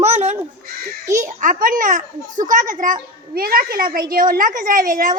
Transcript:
म्हणून की आपण सुका कचरा वेगळा केला पाहिजे, ओला कचरा वेगळा.